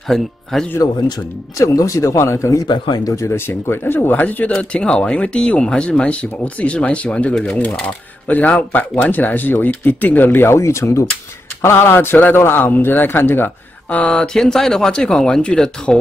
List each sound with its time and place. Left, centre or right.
0.1 s speech: centre
1.6 s speech: left
3.3 s a man's voice: left
4.6 s speech: left
10.5 s speech: left
11.6 s a man's voice: left
13.8 s speech: left
14.2 s speech: centre